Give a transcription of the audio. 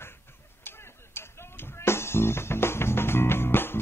(no speech)